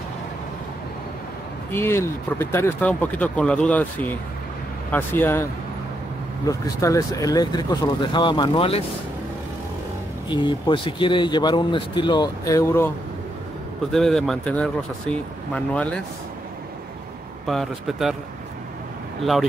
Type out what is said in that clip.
Y el propietario estaba un poquito con la duda de si hacía los cristales eléctricos o los dejaba manuales. Y pues si quiere llevar un estilo euro, pues debe de mantenerlos así manuales para respetar la originalidad.